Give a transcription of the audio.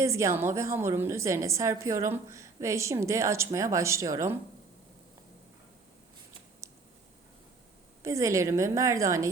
Tezgahıma ve hamurumun üzerine serpiyorum ve şimdi açmaya başlıyorum. Bezelerimi merdane.